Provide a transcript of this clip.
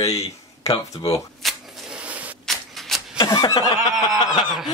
Very comfortable.